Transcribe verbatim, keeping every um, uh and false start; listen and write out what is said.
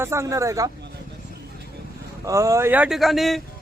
सांगणार आहे का? अ, या ठिकाणी.